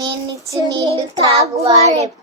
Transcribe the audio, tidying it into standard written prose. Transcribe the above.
నేనిచ్చు నీళ్లు త్రాగువాడు.